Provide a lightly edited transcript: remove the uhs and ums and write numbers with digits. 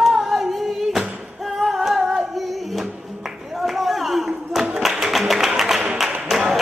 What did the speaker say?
Ay, ay, era lo lindo.